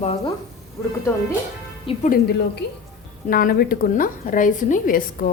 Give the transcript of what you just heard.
బాగా ఉడుకుతోంది. ఇప్పుడు ఇందులోకి నానబెట్టుకున్న రైస్ని వేసుకోవాలి.